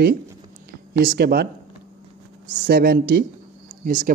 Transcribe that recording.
इसके बाद 70, इसके।